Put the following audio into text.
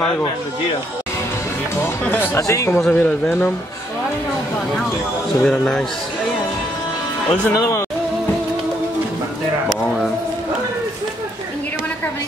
Algo. Así es como se mira el Venom. Se mira nice. Oh, there's another one. Ballin'.